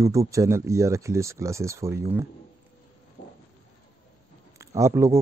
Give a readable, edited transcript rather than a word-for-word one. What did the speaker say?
YouTube channel ER Akhilesh classes for you में। आप लोगों।